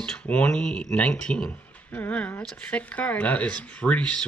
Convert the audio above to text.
2019. Oh, wow, that's a thick card. That is pretty sweet.